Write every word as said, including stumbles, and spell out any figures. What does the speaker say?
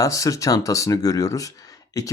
Sırt çantasını görüyoruz.